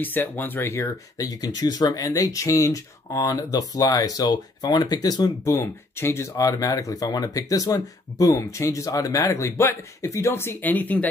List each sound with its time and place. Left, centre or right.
0.0 s speech: left
1.1 s speech: left
5.5 s speech: left
6.3 s speech: left; by 11.1 s centre